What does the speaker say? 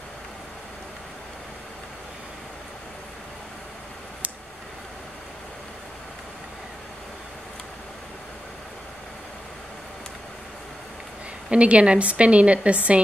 And again, I'm spinning it the same.